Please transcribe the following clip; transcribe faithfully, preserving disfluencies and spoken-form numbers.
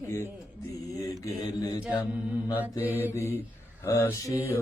দিয়ে গেলে জান্নাতেরি হাসি।